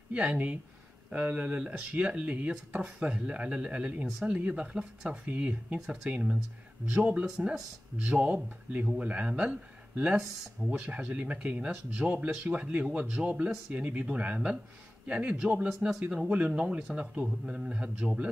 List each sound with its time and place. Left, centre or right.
0.1 s speech: right
10.6 s speech: centre
11.0 s a man's voice: right
16.3 s a man's voice: centre